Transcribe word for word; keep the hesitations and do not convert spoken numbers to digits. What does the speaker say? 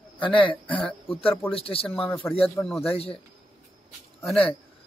અને ઉત્તર પોલીસ સ્ટેશનમાં અમે ફરિયાદ પણ નોંધાઈ છે અને.